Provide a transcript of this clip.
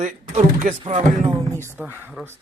Руки з правильного міста.